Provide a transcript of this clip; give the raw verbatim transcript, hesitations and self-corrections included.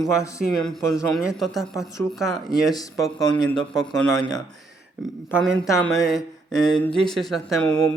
Właściwym poziomie, to ta Pachuca jest spokojnie do pokonania. Pamiętamy, dziesięć lat temu.